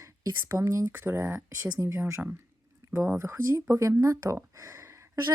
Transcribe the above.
i wspomnień, które się z nim wiążą. Bo wychodzi bowiem na to, że